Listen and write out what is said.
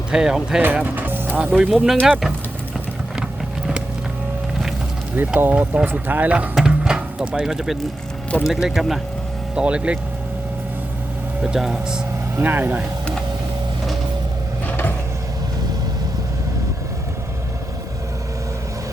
แท้ของแท้ครับดูอีกมุมหนึ่งครับ อันนี้ตอสุดท้ายแล้ว ต่อไปก็จะเป็นต้นเล็กๆครับนะ ตอเล็กๆ ก็จะ ง่ายหน่อย